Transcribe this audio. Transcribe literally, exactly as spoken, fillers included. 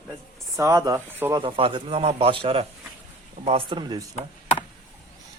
Sağa da sola da fark etmez ama başlara. Bastırın bir de üstüne.